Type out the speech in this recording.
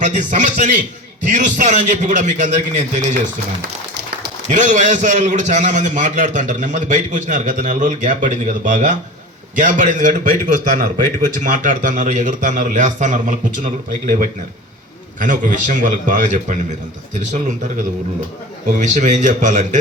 ప్రతి సమస్యని తీరుస్తానని చెప్పి కూడా మీకు అందరికీ నేను తెలియజేస్తున్నాను. ఈరోజు వైఎస్ఆర్ వాళ్ళు కూడా చాలా మంది మాట్లాడుతుంటారు. నెమ్మది బయటకు వచ్చినారు, గత నెల రోజులు గ్యాప్ పడింది కదా, బాగా గ్యాప్ పడింది కాబట్టి బయటకు వస్తున్నారు, బయటకు వచ్చి మాట్లాడుతున్నారు, ఎగురుతున్నారు, లేస్తున్నారు, మళ్ళీ కూర్చున్నారు కూడా పైకి లేబట్టినారు. కానీ ఒక విషయం వాళ్ళకి బాగా చెప్పండి, మీరంతా తెలిసిన వాళ్ళు ఉంటారు కదా ఊర్లో. ఒక విషయం ఏం చెప్పాలంటే,